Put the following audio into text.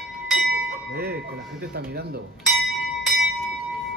Que la gente está mirando.